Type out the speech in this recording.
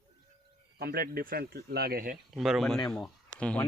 Complete different લાગે છે બંનેમાં.